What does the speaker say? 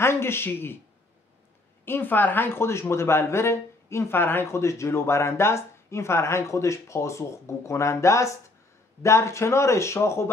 شیعی. این فرهنگ خودش متبلوره، این فرهنگ خودش جلو برنده است، این فرهنگ خودش پاسخگو کننده است. در کنار شاخ و.